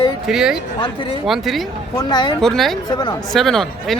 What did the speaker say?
38 13 13 49 49 71। 71। এই।